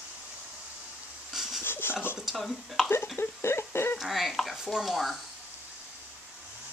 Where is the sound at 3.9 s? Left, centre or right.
Centre.